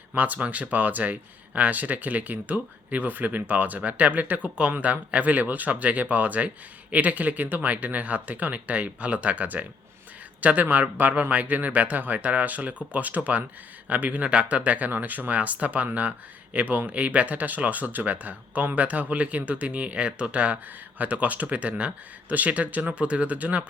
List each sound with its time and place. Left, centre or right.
0.1 s speech: right